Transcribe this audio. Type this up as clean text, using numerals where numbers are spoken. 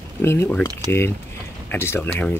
I mean, it worked good. I just don't have any.